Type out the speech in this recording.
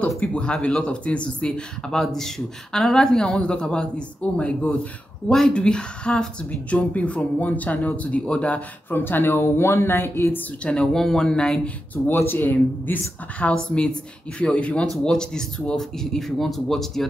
Of people have a lot of things to say about this show. Another thing I want to talk about is, oh my God, why do we have to be jumping from one channel to the other, from channel 198 to channel 119 to watch this Housemates? If you want to watch this 12, if you want to watch the other.